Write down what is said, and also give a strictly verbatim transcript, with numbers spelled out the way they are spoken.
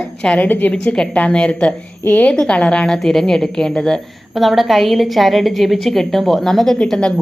ചരട് ജപിച്ച് കെട്ടാൻ നേരത്ത് ഏത് കളറാണ് തിരഞ്ഞെടുക്കേണ്ടത്? അപ്പോൾ നമ്മുടെ കയ്യിൽ ചരട് ജപിച്ച് കെട്ടുമ്പോൾ നമുക്ക് കിട്ടുന്ന